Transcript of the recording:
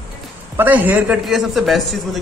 पता है hair cut के लिए सबसे बेस्ट चीज मुझे।